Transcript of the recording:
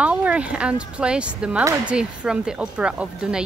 Hour and plays the melody from the opera of